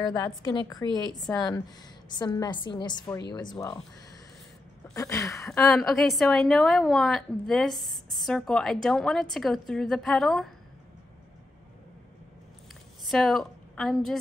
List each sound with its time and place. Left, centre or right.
0.0 s a woman's voice: centre
4.9 s a woman's voice: centre
5.7 s a woman's voice: centre
13.0 s a woman's voice: centre